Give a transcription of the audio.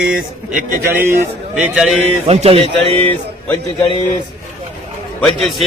41, 42, 45. 46, 45, 85.